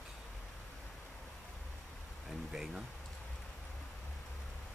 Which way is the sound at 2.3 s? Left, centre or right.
Centre.